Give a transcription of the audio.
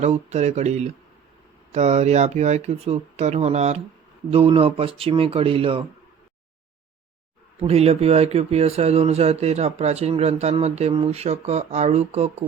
उत्तरेकडील. तर या PYQचं उत्तर होणार 2, पश्चिमेकडील. पुढील PYQ PSI 2013. प्राचीन ग्रंथांमध्ये मूषक आळूक.